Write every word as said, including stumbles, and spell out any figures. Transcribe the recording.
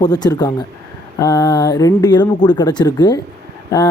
புதைச்சிருக்காங்க. ரெண்டு எலும்புக்கூடு கிடச்சிருக்கு.